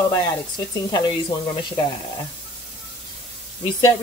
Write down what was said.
Probiotics, 15 calories, 1 gram of sugar. Reset.